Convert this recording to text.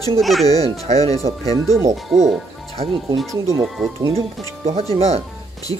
친구들은 자연에서 뱀도 먹고 작은 곤충도 먹고 동종포식도 하지만